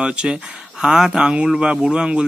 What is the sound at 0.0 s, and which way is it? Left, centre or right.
Speech, centre.